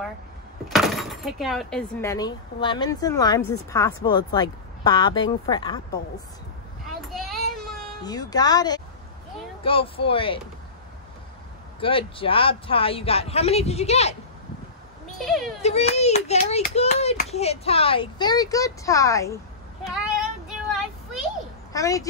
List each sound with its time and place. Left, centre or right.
0.7 s speech: centre
6.9 s child singing: centre
8.0 s speech: centre
11.8 s speech: centre
15.1 s speech: centre
15.6 s speech: left
20.1 s child singing: centre
21.7 s speech: centre